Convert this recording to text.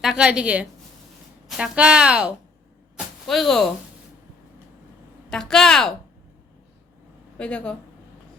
তাকা এদিকে, তাকাও, কই গো, তাকাও, ওই দেখো।